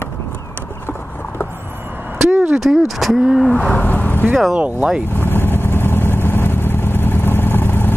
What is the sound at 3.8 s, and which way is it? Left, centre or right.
Vehicle, left.